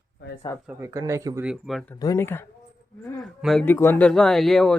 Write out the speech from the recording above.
સાફ સફાઈ કરી નાખી બધી, બળતણ ધોઈ નાખ્યા. મેં એક દીકરો અંદર તો લેવો.